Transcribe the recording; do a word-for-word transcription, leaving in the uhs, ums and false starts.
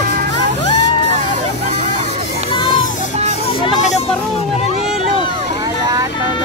Wala ka na parungan ng yelo.